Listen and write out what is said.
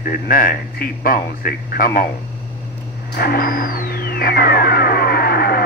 Said 9. T-Bone said, come on.